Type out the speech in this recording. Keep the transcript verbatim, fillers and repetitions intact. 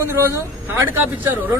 రోజు hard copy ఇచ్చారు.